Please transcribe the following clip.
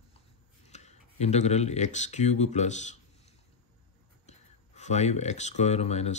Integral x cube plus 5x square minus.